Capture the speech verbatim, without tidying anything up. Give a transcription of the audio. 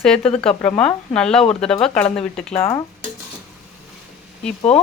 சேர்த்ததுக்கப்புறமா நல்லா ஒரு தடவை கலந்து விட்டுக்கலாம். இப்போது.